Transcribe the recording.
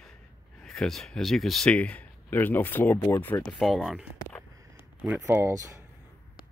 Because as you can see, there's no floorboard for it to fall on when it falls.